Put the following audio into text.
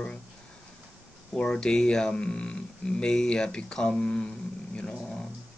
Or they may become.